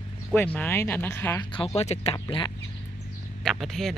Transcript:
กล้วยไม้นะนะคะเขาก็จะกลับแล้ว กลับประเทศ